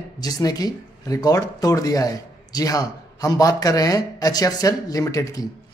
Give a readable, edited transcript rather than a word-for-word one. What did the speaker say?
जिसने की रिकॉर्ड तोड़ दिया है। जी हाँ, हम बात कर रहे हैं HFCL limited की।